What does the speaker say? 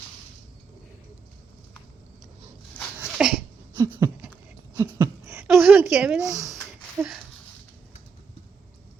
มันแกะไม่ได้